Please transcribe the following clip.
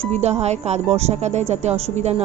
সুবিধা হয়, বর্ষা কাদায় যাতে অসুবিধা না।